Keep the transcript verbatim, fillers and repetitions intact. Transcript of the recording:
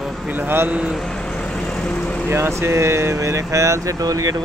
तो फिलहाल यहाँ से मेरे ख्याल से टोल गेट।